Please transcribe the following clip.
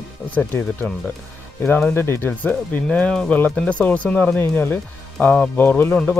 Set ചെയ്തിട്ടുണ്ട്. ഇതാണ് ഇതിന്റെ ഡീറ്റെയിൽസ്. പിന്നെ വെള്ളത്തിന്റെ സോഴ്സ് എന്ന് പറഞ്ഞു കഴിഞ്ഞാൽ ബോർവെല്ലുണ്ട്.